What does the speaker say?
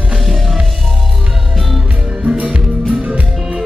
(no speech)